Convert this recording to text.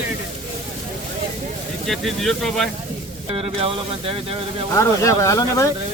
81 જોતો ભાઈ. રૂપિયા ઓલો પણ 23 23 રૂપિયા. સારું છે ભાઈ, હાલો ને ભાઈ.